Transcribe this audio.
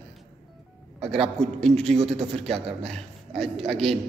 अगर आपको इंजरी होती तो फिर क्या करना है। अगेन।